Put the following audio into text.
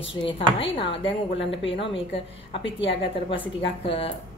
මිශ්‍රණය තමයි. දැන් ඔයගොල්ලන්ට පේනවා මේක අපි තියාගත්තට පස්සේ ටිකක්.